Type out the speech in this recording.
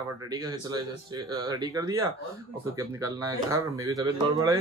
Ready करके चला, ready कर दिया और क्योंकि अब निकलना है घर, मेरी तबीयत गड़बड़ है।